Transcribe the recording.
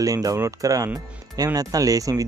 එකෙන් ඩවුන්ලෝඩ් කරගන්න. එහෙම නැත්නම් ලේසිම.